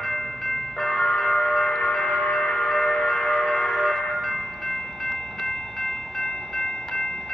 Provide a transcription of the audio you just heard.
(no speech)